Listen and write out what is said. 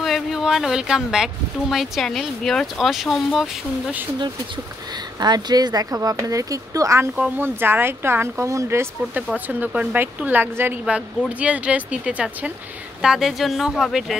Everyone, welcome back to my channel. Viewers, অসম্ভব সুন্দর সুন্দর কিছু ড্রেস দেখাবো আপনাদেরকে। একটু আনকমন, যারা একটু আনকমন ড্রেস পরতে পছন্দ করেন বা একটু লাক্সারি বা গর্জিয়াস ড্রেস নিতে চাচ্ছেন তাদের জন্য হবে।